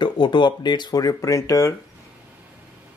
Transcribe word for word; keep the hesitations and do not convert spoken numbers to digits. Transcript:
Auto updates for your printer.